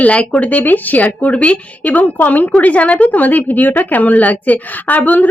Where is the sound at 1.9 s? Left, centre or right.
Left.